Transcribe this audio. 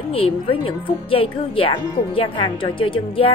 Nghiệm với những phút giây thư giãn cùng gian hàng trò chơi dân gian.